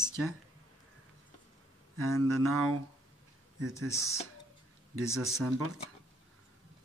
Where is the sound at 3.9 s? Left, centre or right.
Centre.